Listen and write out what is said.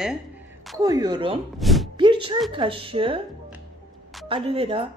Koyuyorum. Bir çay kaşığı aloe vera.